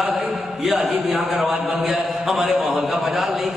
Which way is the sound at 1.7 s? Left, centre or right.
Centre.